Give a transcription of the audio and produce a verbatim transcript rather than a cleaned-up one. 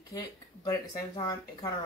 Kick, but at the same time, it kind of